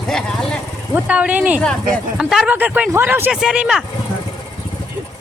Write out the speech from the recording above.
ઉતાવળી નહીં. આમ તાર વગર કોઈને હોરવશે શેરીમાં?